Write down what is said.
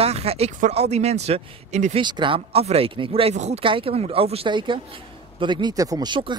Daar ga ik voor al die mensen in de viskraam afrekenen. Ik moet even goed kijken, we moeten oversteken. Dat ik niet voor mijn sokken.